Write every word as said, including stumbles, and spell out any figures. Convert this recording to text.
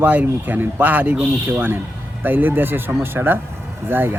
মুখে আনেন, পাহাড়ি গো মুখেও আনেন, তাইলে দেশের সমস্যাটা জায়গা।